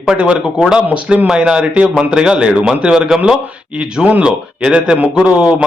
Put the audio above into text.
ఇప్పటి వరకు కూడా ముస్లిం మైనారిటీ మంత్రిగా లేడు. మంత్రివర్గంలో ఈ జూన్లో ఏదైతే ముగ్గురు